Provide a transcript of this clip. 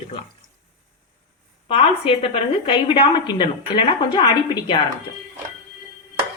பால் சேர்த்த பிறகு கைவிடாமல் கிண்டணும், இல்லைன்னா கொஞ்சம் அடி பிடிக்க ஆரம்பிக்கும்.